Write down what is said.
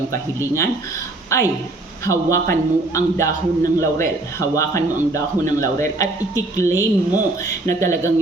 Kahilingan ay hawakan mo ang dahon ng laurel. Hawakan mo ang dahon ng laurel at i-claim mo na talagang